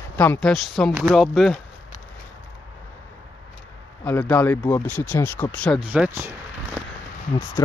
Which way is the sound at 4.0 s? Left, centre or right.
Centre.